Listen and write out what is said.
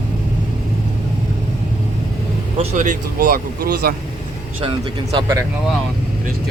Прошлий рік тут була кукуруза, ще не до кінця перегнила, вон трішки.